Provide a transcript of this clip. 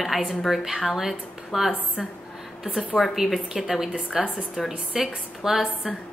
Eisenberg palette plus the Sephora Favorites kit that we discussed is 36 plus.